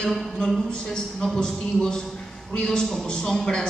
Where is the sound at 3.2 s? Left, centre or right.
Centre.